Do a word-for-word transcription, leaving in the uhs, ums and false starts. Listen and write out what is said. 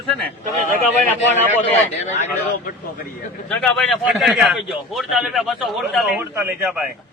છે ને. તમે જગાભાઈને ફોન આપો તો, જગાભાઈને ફોન કરી આપી દો. સુડતાલીસ રૂપિયા, બસો સુડતાલીસ. સુડતાલીસ જા ભાઈ.